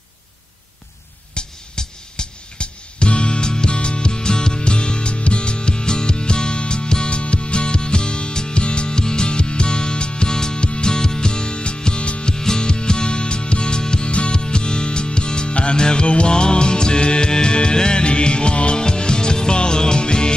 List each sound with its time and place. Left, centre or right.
1.3 s music: left
12.3 s music: left
18.8 s music: left